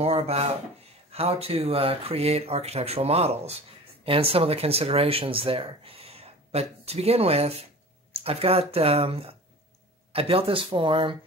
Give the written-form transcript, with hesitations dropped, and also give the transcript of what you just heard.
More about how to create architectural models and some of the considerations there. But to begin with, I built this form.